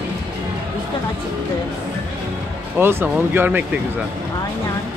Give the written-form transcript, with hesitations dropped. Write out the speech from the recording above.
Üstten açıktı. Olsun, onu görmek de güzel. Aynen.